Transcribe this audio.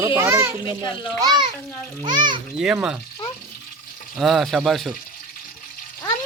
పాడైతుందమ్మా. ఏమ్మా? శబాషు.